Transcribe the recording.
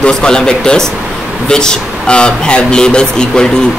Those column vectors which have labels equal to